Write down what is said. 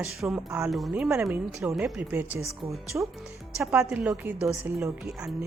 Mushroom ఆలూని మనం ఇంట్లోనే prepare చేసుకోవచ్చు. చపాతీల్లోకి, దోశల్లోకి అన్ని.